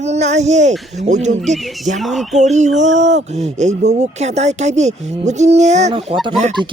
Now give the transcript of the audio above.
না হে, ওই জন্য যেমন করি হোক এই বউ খেদাই খাইবে, বুঝলি না? না, কথাটা তো ঠিকই।